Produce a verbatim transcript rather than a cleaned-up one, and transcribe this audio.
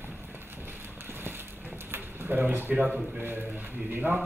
Care au inspirat-o pe Irina.